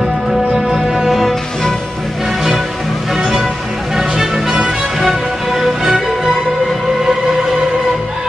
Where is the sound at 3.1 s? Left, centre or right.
Centre.